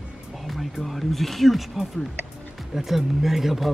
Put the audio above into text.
Oh my god, it was a huge puffer. That's a mega puffer.